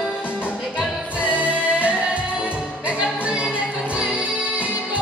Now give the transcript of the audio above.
Ya me cansé y necesito.